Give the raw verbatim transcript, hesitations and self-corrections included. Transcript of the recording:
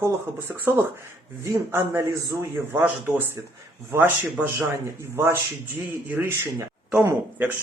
Або сексолог, він аналізує ваш досвід, ваші бажання і ваші дії і рішення. Тому, якщо